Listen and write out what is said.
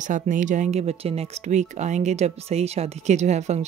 साथ नहीं जाएंगे बच्चे, नेक्स्ट वीक आएंगे जब सही शादी के जो है फंक्शन।